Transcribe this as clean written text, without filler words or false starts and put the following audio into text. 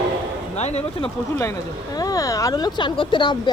Line এগোচ্ছে না, প্রচুর লাইন আছে। হ্যাঁ, আরো লোক চান করতে নামবে।